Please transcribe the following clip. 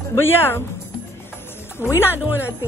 But yeah, we not doing nothing.